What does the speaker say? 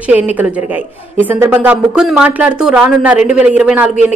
ఎన్నికలు జరిగాయి. ఈ సందర్భంగా ముకుంద్ మాట్లాడుతూ రానున్న 2024.